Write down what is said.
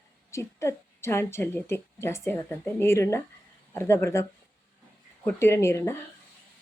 ಚಿತ್ತ ಚಾಂಚಲ್ಯತೆ ಜಾಸ್ತಿ ಆಗುತ್ತಂತೆ. ನೀರನ್ನು ಅರ್ಧ ಬರ್ಧ ಕೊಟ್ಟಿರೋ ನೀರನ್ನು.